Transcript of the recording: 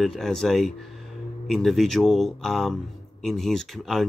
As a individual in his own